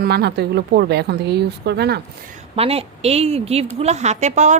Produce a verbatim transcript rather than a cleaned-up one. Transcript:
মানহা তো এগুলো পরবে, এখন থেকে ইউজ করবে না। মানে এই গিফটগুলো হাতে পাওয়ার।